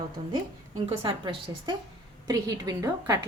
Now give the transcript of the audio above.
అవుతుంది. ఇంకోసారి ప్రెస్ చేస్తే pre heat window.